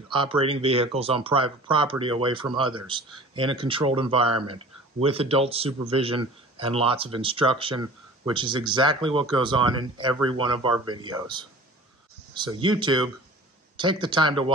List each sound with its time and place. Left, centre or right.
0.1 s speech: centre